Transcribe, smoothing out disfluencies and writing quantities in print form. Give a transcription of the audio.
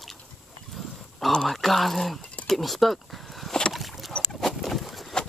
Oh my god, get me stuck.